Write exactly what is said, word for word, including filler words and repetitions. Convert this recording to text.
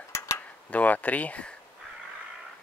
Два, три.